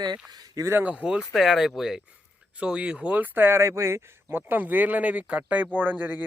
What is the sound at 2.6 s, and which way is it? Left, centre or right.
Speech, centre.